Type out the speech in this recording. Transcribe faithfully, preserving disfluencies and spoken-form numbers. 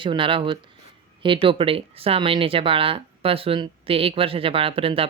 शिवणार आहोत. हे टोपडे सहा महिन्याच्या बाळापासून ते एक वर्षाच्या बाळापर्यंत.